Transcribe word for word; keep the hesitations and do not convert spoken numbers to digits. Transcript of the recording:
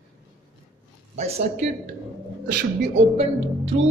My circuit should be opened through.